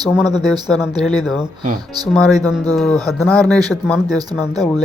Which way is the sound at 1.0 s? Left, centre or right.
Centre.